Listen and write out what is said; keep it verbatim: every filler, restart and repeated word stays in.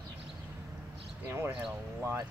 Damn, I would have had a lot.